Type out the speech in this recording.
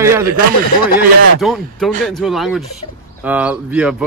Yeah, the grammar's boring. Yeah. Don't get into a language via book.